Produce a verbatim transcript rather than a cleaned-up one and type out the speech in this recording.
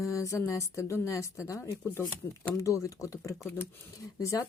Занести, донести, да, яку там довідку, до прикладу, взяти.